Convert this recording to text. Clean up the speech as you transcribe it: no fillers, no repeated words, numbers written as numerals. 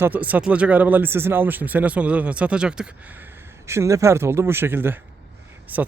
Satılacak arabalar listesini almıştım. Sene sonu zaten satacaktık. Şimdi pert oldu bu şekilde.